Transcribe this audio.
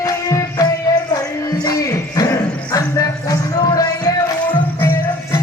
பெயர் வள்ளி, அந்த உன்னுடைய ஊரும் பேரும்.